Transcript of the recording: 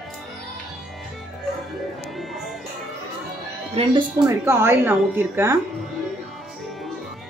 2 spoon வரைக்கும் oil நான் ஊற்றிருக்கேன்.